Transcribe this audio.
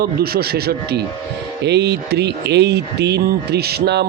266। এই তিন তৃষ্ণা।